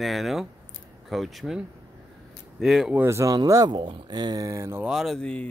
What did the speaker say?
Nano Coachmen, it was unlevel, and a lot of the